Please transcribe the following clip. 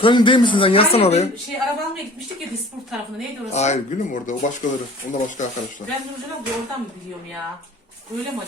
Köln değil misin sen? Yazsana oraya. Hayır, benim şey araba almaya gitmiştik ya Duisburg tarafında. Neydi orası? Hayır gülüm, orada o başkaları. Onda başka arkadaşlar. Ben Nurcan abla oradan mı biliyorum ya? Öyle mi?